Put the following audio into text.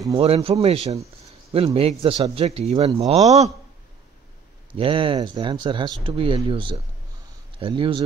More information will make the subject even more. Yes, the answer has to be elusive. Elusive.